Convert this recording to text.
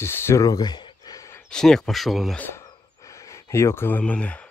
С Серегой. Снег пошел у нас. Ёкалэмэнэ.